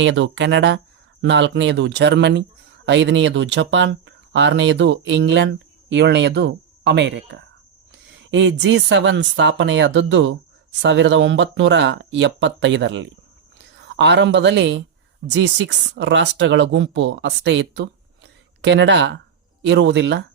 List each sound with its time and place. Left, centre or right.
0.0 s speech: right